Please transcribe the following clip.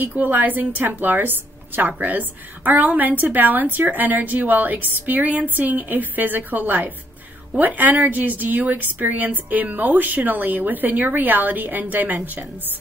Equalizing Templars, chakras, are all meant to balance your energy while experiencing a physical life. What energies do you experience emotionally within your reality and dimensions?